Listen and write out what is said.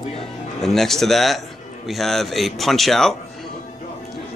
And next to that, we have a Punch-Out.